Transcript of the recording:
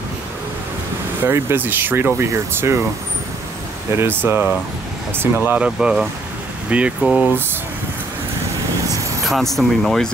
Very busy street over here too. It is, I've seen a lot of vehicles. It's constantly noisy.